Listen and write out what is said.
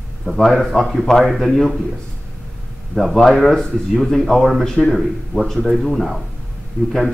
The virus occupied the nucleus. The virus is using our machinery. What should I do now? You can